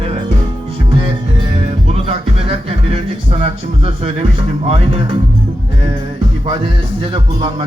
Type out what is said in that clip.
Evet. Şimdi bunu takdim ederken bir önceki sanatçımıza söylemiştim. Aynı ifadeleri size de kullanmak.